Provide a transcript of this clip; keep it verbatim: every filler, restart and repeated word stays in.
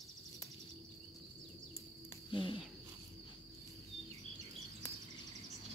นี่